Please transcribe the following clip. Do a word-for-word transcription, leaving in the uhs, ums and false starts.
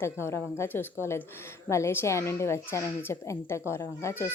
గౌరవంగా చూసుకోలేదు. మలేషియా నుండి వచ్చానని చెప్పి ఎంత గౌరవంగా చూసుకున్నారు.